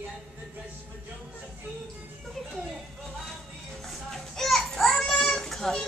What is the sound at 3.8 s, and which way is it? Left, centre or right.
Children playing, centre.